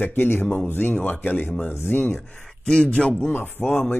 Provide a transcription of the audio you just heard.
Aquele irmãozinho ou aquela irmãzinha que de alguma forma